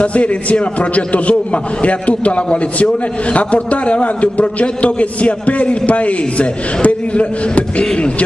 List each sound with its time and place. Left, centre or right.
0.0 s a man's voice: left
7.8 s speech: centre